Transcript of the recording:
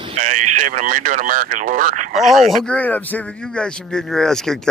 You're saving them. You're doing America's work. Oh, well, great. I'm saving you guys from getting your ass kicked.